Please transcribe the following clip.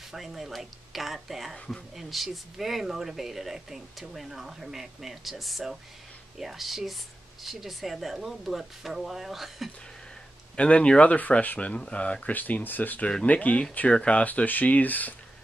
Finally, like, got that, and she's very motivated, I think, to win all her MAC matches. So, yeah, she just had that little blip for a while. And then your other freshman, Christine's sister, Nikki Chiricosta, she's